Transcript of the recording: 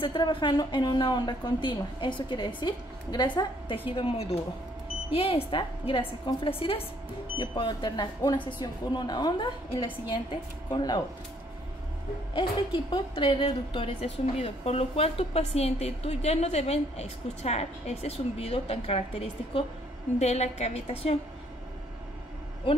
Está trabajando en una onda continua, eso quiere decir grasa, tejido muy duro. Y esta, grasa con flacidez. Yo puedo alternar una sesión con una onda y la siguiente con la otra. Este equipo trae reductores de zumbido, por lo cual tu paciente y tú ya no deben escuchar ese zumbido tan característico de la cavitación.